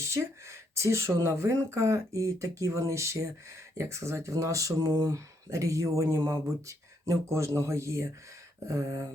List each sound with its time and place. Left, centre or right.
0.0 s speech: right